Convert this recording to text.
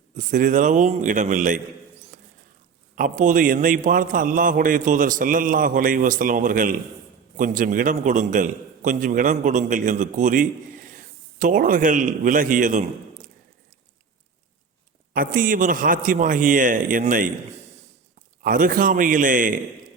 சிறிதளவும் இடமில்லை. அப்போது என்னை பார்த்த அல்லாஹுடைய தூதர் ஸல்லல்லாஹு அலைஹி வஸல்லம் அவர்கள், கொஞ்சம் இடம் கொடுங்கள், கொஞ்சம் இடம் கொடுங்கள் என்று கூறி தோழர்கள் விலகியதும் அத்தீ இப்னு ஹாத்திமாகிய என்னை அருகாமையிலே